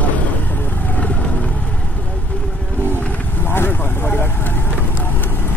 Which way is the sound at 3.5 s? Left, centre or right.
Left.